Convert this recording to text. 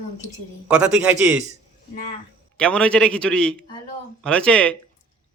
খিচুড়ি। কথা তুই খাইছিস? না। কেমন হয়েছে রে খিচুড়ি? ভালো। ভালো হয়েছে?